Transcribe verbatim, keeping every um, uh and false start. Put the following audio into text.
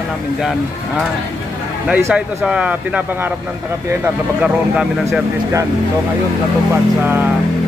Namin dyan. Ha? Na isa ito sa pinapangarap ng taga-P N R na magkaroon kami ng service dyan. So ngayon natupad sa